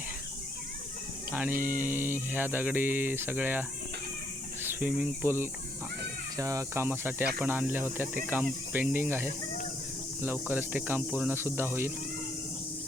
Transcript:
आणि ह्या दगडी सगळ्या स्विमिंग पूलच्या कामासाठी आपण आणल्या होत्या. ते काम पेंडिंग आहे, लवकरच ते काम पूर्णसुद्धा होईल.